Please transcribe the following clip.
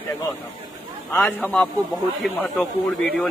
गौतम। आज हम आपको बहुत ही महत्वपूर्ण वीडियो।